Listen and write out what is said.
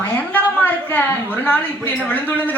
பயங்கரமா இருக்க. ஒரு நாள் இப்படி என்ன விழுந்து விழுந்து.